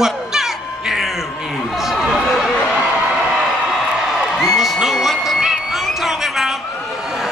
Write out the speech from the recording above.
What that means. You must know what the I'm talking about.